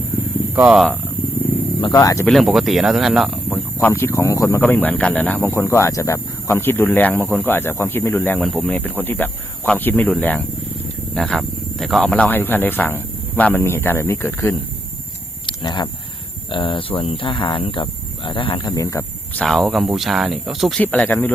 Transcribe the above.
ก็ มันก็อาจจะเป็นเรื่องปกตินะทุกท่านเนาะความคิดของคนมันก็ไม่เหมือนกันแหละนะบางคนก็อาจจะแบบความคิดรุนแรงบางคนก็อาจจะความคิดไม่รุนแรงเหมือนผมเนี่ยเป็นคนที่แบบความคิดไม่รุนแรง นะครับ แต่ก็เอามาเล่าให้ทุกท่านได้ฟังว่ามันมีเหตุการณ์แบบนี้เกิดขึ้น นะครับ ส่วนทหารกับทหารเขมรกับสาวกัมพูชาเนี่ยก็ซุบซิบอะไรกันไม่รู้